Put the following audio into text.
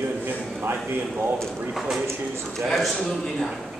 You and him might be involved in replay issues? Is that absolutely not.